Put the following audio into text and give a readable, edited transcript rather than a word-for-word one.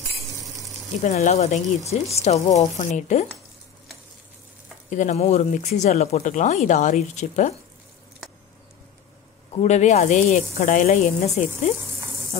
இப்போ நல்லா வதங்கிடுச்சு. ஸ்டவ்வை ஆஃப் பண்ணிவிட்டு இதை நம்ம ஒரு மிக்சி ஜாரில் போட்டுக்கலாம். இது ஆறிடுச்சு. இப்போ கூடவே அதே கடாயில் எண்ணெய் சேர்த்து.